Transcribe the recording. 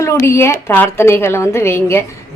உங்களுடைய பிரார்த்தனைகளை வந்து வைங்க.